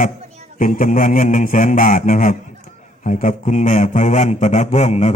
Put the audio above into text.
เป็นจำนวนเงิน100,000 บาทนะครับ ให้กับคุณแม่ไพวันประดับวงศ์นะ